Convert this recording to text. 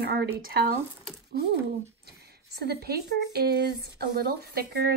Already tell. Ooh, so the paper is a little thicker.